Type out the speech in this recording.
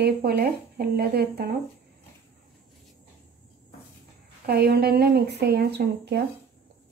ഇതേപോലെ എല്ലാതും എത്തണം. കൈ കൊണ്ട് തന്നെ മിക്സ് ചെയ്യാൻ ശ്രമിക്കുക.